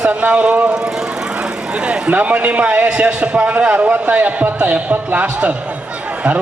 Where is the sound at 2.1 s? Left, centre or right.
Right.